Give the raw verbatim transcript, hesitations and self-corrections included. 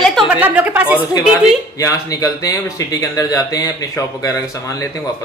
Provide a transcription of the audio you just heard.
तो मतलब हम लोग के पास और उसके बाद स्कूटी थी। यहाँ से निकलते हैं, फिर सिटी के अंदर जाते हैं, अपनी शॉप वगैरह का सामान लेते हैं, वापस।